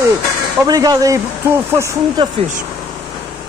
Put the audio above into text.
Obrigado aí, tu foste muito fixe.